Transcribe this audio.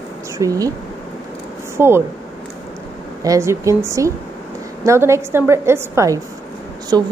3, 4. As you can see. Now the next number is 5. So